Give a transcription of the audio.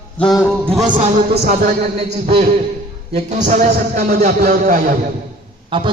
जो दिवस आहे तो साजरा करण्याची वेळ 21व्या शतकामध्ये आपल्यावर काय यावी? आपण.